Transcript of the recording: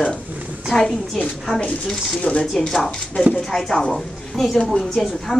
拆并建，他们已经持有的建造的拆照哦，内政部营建署他们。